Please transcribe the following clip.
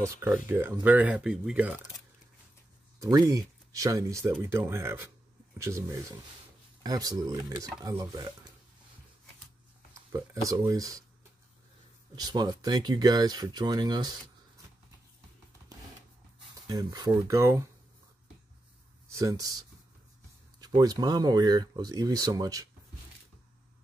Awesome card to get. I'm very happy we got 3 shinies that we don't have, which is amazing. Absolutely amazing. I love that. But as always, I just want to thank you guys for joining us. And before we go, since your boy's mom over here loves Eevee so much,